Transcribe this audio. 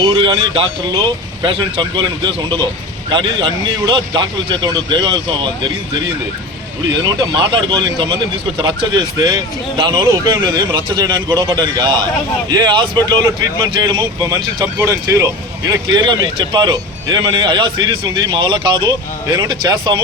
ఊరు కానీ డాక్టర్లు పేషెంట్ చంపుకోవాలని ఉద్దేశం ఉండదు. కానీ అన్నీ కూడా డాక్టర్ల చేత ఉండదు. దైవాంశం జరిగింది. ఇప్పుడు ఏదైనా ఉంటే మాట్లాడుకోవాలి. ఇంతమందిని తీసుకొచ్చి రచ్చ చేస్తే దానివల్ల ఉపయోగం లేదు. ఏం రచ్చ చేయడానికి, గొడవ పడడానికా? ఏ హాస్పిటల్లో ట్రీట్మెంట్ చేయడము మనిషిని చంపుకోవడానికి చేయరు. ఇక్కడ క్లియర్గా మీకు చెప్పారు ఏమని, అయ్యా సీరియస్ ఉంది, మా వల్ల కాదు, ఏమంటే చేస్తాము.